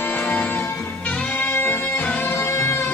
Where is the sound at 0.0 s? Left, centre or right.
Left.